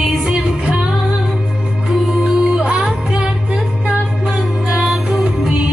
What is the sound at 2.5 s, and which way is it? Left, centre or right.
Music, right.